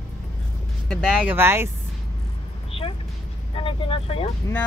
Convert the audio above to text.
The bag of ice? Sure. Anything else for you? No.